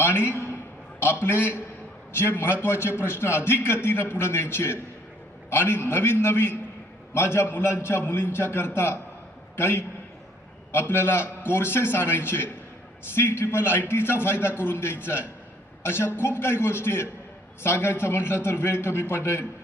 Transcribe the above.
आणि आपले जे महत्वाचे प्रश्न अधिक गतीनं पुढे न्यायचे आहेत आणि नवीन नवीन माझ्या मुलांच्या मुलींच्या करता काही आपल्याला कोर्सेस आणायचे आहेत, CIIITचा फायदा करून द्यायचा आहे, अशा खूप काही गोष्टी आहेत. सांगायचं म्हटलं तर वेळ कमी पडेल.